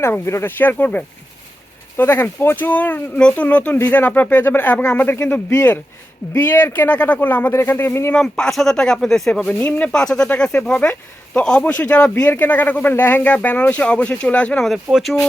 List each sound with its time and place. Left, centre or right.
0.0 s speech: left
0.4 s speech: left
4.8 s speech: left
8.1 s speech: centre
9.6 s speech: left
12.2 s speech: left
14.9 s speech: centre